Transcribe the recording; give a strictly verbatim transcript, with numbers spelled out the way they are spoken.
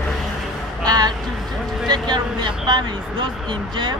Uh, to, to, to take care of their families, those in jail.